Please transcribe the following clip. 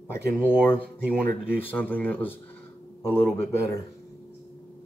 Like in war, he wanted to do something that was a little bit better.